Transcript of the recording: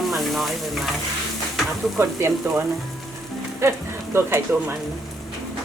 มันน้อยไปไหม ทุกคนเตรียมตัวนะ ตัวไข่ตัวมันนะ